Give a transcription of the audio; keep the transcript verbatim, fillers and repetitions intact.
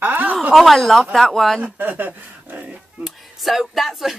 Oh, I love that one. So that's.